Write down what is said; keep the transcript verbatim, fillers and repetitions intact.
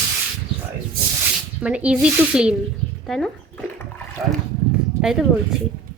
মানে easy to clean, তাই না? তাই তো বলছি।